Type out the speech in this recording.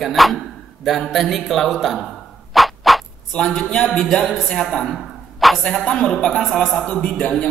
Perikanan, dan teknik kelautan. Selanjutnya bidang kesehatan. Kesehatan merupakan salah satu bidang yang